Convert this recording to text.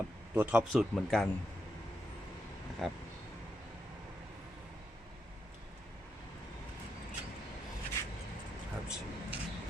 ตัวท็อปสุดเหมือนกัน นะครับ ครับ